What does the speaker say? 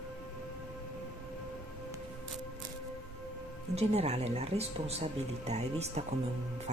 In generale la responsabilità è vista come un